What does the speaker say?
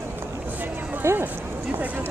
Yeah.